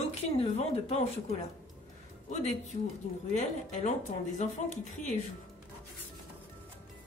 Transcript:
Aucune ne vend de pain au chocolat. Au détour d'une ruelle, elle entend des enfants qui crient et jouent.